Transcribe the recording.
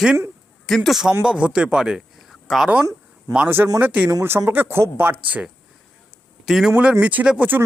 কিন্তু সম্ভব হতে পারে, কারণ মানুষের মনে তৃণমূল সম্পর্কে ক্ষোভ বাড়ছে। তৃণমূলের মিছিলে প্রচুর।